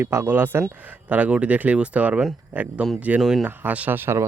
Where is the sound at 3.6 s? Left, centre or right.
Right.